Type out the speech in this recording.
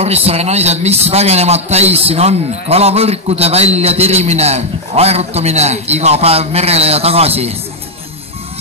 Orissaare naised, mis väge nemad täis siin on, kalavõrkude väljatirimine, aerutamine iga päev merele ja tagasi.